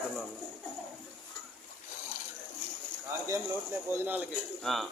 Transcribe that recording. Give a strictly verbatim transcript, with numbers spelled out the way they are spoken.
దానికేం లోట్లే భోజనాలకి. ఆ.